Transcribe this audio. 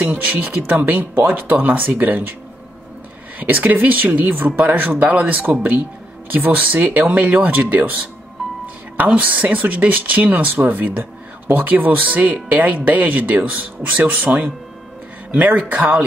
Sentir que também pode tornar-se grande. Escrevi este livro para ajudá-lo a descobrir que você é o melhor de Deus. Há um senso de destino na sua vida, porque você é a ideia de Deus, o seu sonho. Mary Cowley.